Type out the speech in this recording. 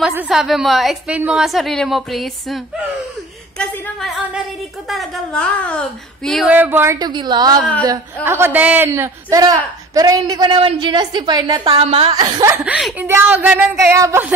Masasabi mo? Explain mo nga sarili mo, please. Kasi naman, oh, narinig ko talaga love. We were born to be loved. Loved, oo. Ako din. Pero hindi ko naman justify na tama. Hindi ako ganun kayabang.